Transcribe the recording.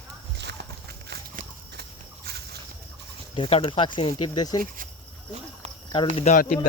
Cuddle ফাঁকসিনি টিপ দেছিন, cuddle দেওয়া টিপ।